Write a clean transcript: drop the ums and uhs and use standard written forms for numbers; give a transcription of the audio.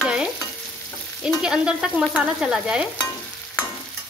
जाएं, इनके अंदर तक मसाला चला जाए।